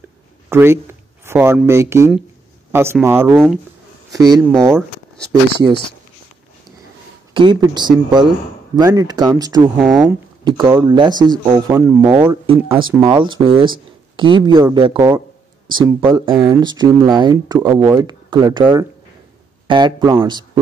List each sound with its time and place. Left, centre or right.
0.5 s a man's voice: centre
4.7 s a sound: centre
7.3 s speech: centre
9.8 s speech: centre
10.4 s speech: centre
12.4 s speech: right